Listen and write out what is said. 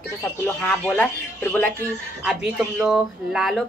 तो सब लोग हाँ बोला। फिर बोला कि अभी तुम लोग ला लो।